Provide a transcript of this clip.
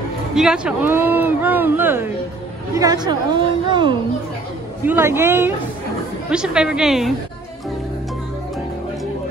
You got your own room, look. You got your own room. You like games? What's your favorite game?